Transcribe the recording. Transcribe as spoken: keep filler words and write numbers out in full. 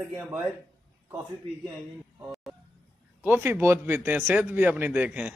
गए बाहर coffee P के आए और कॉफ़ी बहुत पीते हैं, सेहत भी अपनी देखें।